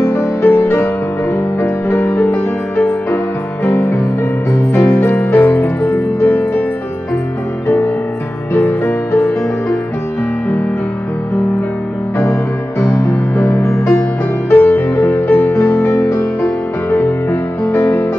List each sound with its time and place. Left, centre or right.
0.0 s music: left
7.6 s music: left
12.9 s music: left
14.5 s music: left